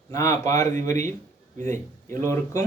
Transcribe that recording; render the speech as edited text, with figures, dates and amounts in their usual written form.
நான் பாரதி வரியில் விதை. எல்லோருக்கும்.